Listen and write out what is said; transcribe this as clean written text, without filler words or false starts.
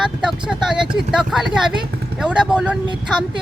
दक्षता याची दखल घ्यावी, एवढं बोलून मी थांबते.